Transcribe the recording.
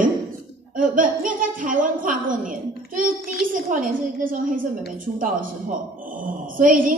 不，没有在台湾跨过年，就是第一次跨年是那时候黑色妹妹出道的时候，所以已经。